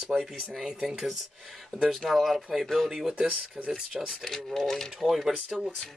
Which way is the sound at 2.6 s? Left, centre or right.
Centre.